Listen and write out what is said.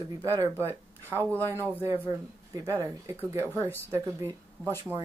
To be better, but how will I know if they ever be better? It could get worse. There could be much more.